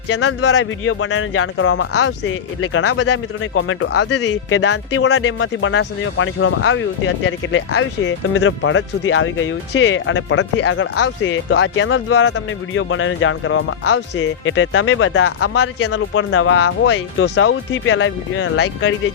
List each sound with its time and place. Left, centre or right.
0.1 s speech: left